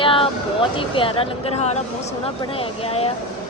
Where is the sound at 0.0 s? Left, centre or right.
Centre.